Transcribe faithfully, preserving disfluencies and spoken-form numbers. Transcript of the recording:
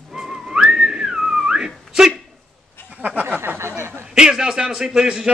Sleep! He is now sound asleep, ladies and gentlemen.